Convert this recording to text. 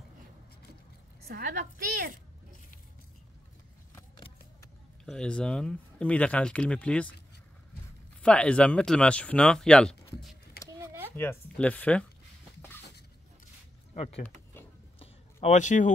صعبة كتير. فإذا قم إيدك عن الكلمة please. فإذا مثل ما شفنا، يلا. Yes. لفة. Okay، أول شيء هو.